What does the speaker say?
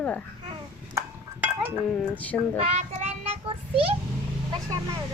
সুন্দর। ভাত রান্না করছি। পাশে আমার।